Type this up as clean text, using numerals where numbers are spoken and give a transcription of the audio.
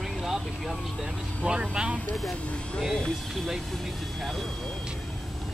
Bring it up if you have any damage problems. Motorbound. It's too late for me to have it.